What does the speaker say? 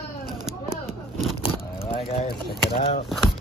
Alright guys, check it out.